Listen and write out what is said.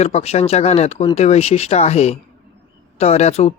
पक्ष्यांच्या गाण्यात कोणते वैशिष्ट्य आहे? तर याचं